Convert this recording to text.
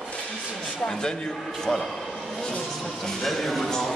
And then you, voila. And then you would.